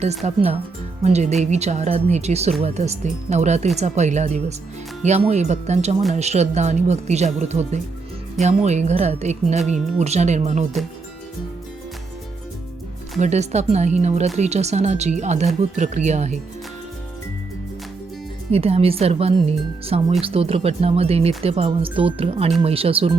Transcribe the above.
घटस्थापना म्हणजे देवीच्या आराधनेची सुरुवात असते. नवरात्रीचा पहिला दिवस. यामुळे भक्तांच्या मनात श्रद्धा आणि भक्ती जागृत होते. यामुळे घरात एक नवीन ऊर्जा निर्माण होते. घटस्थापना ही नवरात्रीच्या सणाची आधारभूत प्रक्रिया आहे. इथे आम्ही सर्वांनी सामूहिक स्तोत्रपठणामध्ये नित्यपावन स्तोत्र आणि महिषासूर.